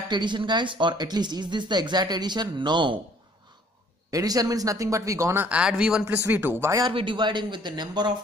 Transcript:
Addition, guys? Or at least is this the exact addition? No. Addition means nothing but we gonna add V1 plus V2. Why are we dividing with the number of